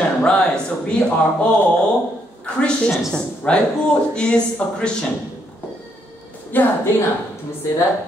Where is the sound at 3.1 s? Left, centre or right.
Centre.